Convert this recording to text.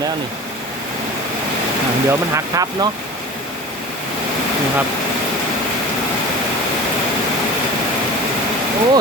แล้วนี่ เดี๋ยวมันหักทับเนาะ นี่ครับ โอ้